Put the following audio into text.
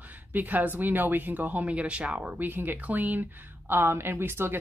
because we know we can go home and get a shower. We can get clean, and we still get